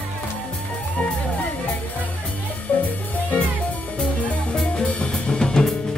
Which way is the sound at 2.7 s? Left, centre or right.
Left.